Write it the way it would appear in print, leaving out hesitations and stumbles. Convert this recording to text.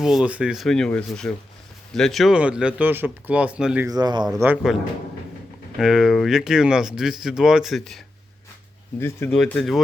Волоси і свиню висушив. Для чого? Для того, щоб класно ліг загар, да, Коля? Який у нас 220, 228.